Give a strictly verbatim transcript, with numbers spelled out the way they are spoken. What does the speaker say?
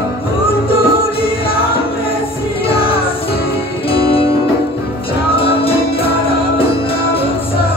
Butuh diapresiasi. Jalan.